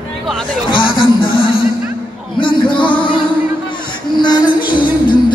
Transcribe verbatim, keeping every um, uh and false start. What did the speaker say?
이거 안에 여기 화가 나는 건 나는 힘든데.